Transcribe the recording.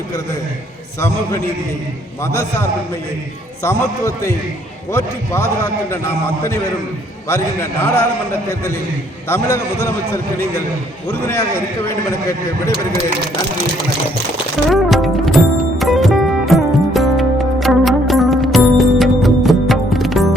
இருக்கிறது. சமூக நீதியை, மத சார்பின்மையை, சமத்துவத்தை போற்றி பாதுகாக்கின்ற நாம் அத்தனை பேரும் வருகின்ற நாடாளுமன்ற தேர்தலில் தமிழக முதலமைச்சருக்கு நீங்கள் உறுதுணையாக இருக்க வேண்டும் என கேட்டு விடைபெறுகிறேன். நன்றி, வணக்கம்.